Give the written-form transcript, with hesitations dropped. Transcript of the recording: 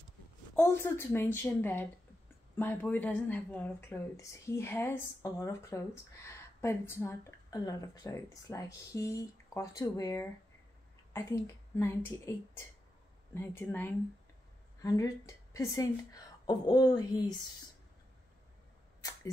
Also to mention that my boy doesn't have a lot of clothes. He has a lot of clothes, but it's not a lot of clothes. Like, he got to wear, I think, 98, 99, 100% of all his.